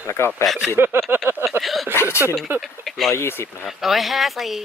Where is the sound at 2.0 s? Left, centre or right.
Left.